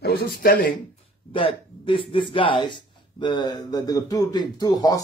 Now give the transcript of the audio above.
I was just telling that these guys, the two horses.